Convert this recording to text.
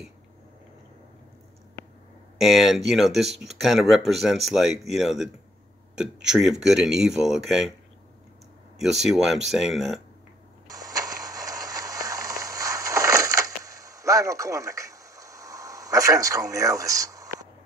And, you know, this kind of represents, like, you know, the tree of good and evil, okay? You'll see why I'm saying that. Lionel Cormac. My friends call me Elvis.